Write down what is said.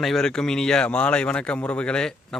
அனைவருக்கும் இனிய மாலை வணக்கம் உறவுகளே.